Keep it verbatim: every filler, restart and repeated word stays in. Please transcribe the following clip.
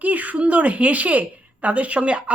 কি সুন্দর হেসে তাদের সঙ্গে।